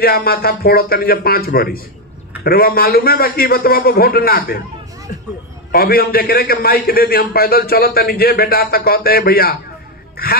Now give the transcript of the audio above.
जा माथा फोड़त तनी जब 5 बरिस रुआ मालूम है बाकी बतवा पर वोट ना दे। अभी हम जकरे के माइक दे दी, हम पैदल चलत तनी, जे बेटा त कहते हैं भैया। खा।